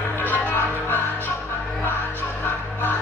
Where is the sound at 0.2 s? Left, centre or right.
Left.